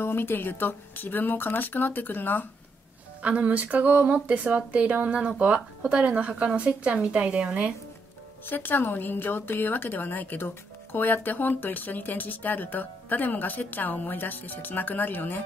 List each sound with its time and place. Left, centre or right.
0.0 s a woman's voice: left
3.2 s speech: right
8.5 s a woman's voice: left